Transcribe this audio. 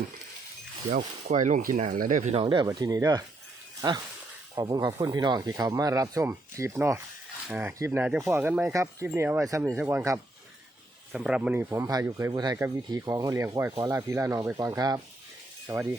เดี๋ยวควายลงกินน้ำแล้วเด้อพี่น้องเด้อบัดทีนี้เด้อ อ่ะขอบคุณพี่น้องที่เขามารับชมคลิปเนาะ คลิปหน้าจะพ้อกันไหมครับคลิปนี้เอาไว้ซ้ำนี้สักวันครับ สำหรับวันนี้ผมพายุเคยผู้ไทยกับวิถีของคนเลี้ยงควายขอลาพี่ลาน้องไปก่อนครับ สวัสดี